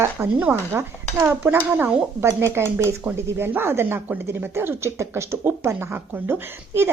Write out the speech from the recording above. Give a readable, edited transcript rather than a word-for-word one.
ಅನ್ನುವಾಗ ಪುನಃ ನಾವು ಬದನೆಕಾಯನ್ನು ಬೇಯಿಸ್ಕೊಂಡಿದ್ದೀವಿ ಅಲ್ವಾ, ಅದನ್ನು ಹಾಕ್ಕೊಂಡಿದ್ದೀನಿ. ಮತ್ತು ರುಚಿಗೆ ತಕ್ಕಷ್ಟು ಉಪ್ಪನ್ನು ಹಾಕ್ಕೊಂಡು.